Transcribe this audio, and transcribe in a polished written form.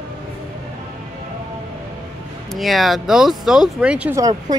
Yeah, those ranges are pretty.